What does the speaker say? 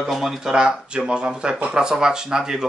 monitora, gdzie można tutaj popracować nad jego